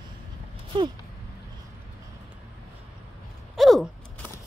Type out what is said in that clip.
Ooh.